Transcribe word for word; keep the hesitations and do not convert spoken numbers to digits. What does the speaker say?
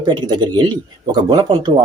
పేటిక దగ్గరికి వెళ్ళి ఒక గుణపంతో.